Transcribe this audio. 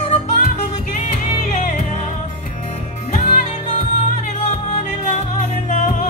Bobby McGee, yeah. Lordy, Lordy, Lordy, Lordy, Lordy.